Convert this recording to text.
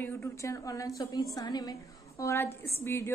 YouTube channel online shopping Sahni में। और आज इस वीडियो।